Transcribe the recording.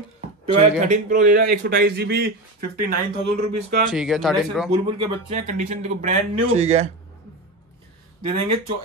12 13 pro ले रहा 128 GB 59,000 rupees का। ठीक है, 13 प्रो। बुलबुल के बच्चे हैं, कंडीशन देखो ब्रांड न्यू। ठीक है, दे देंगे।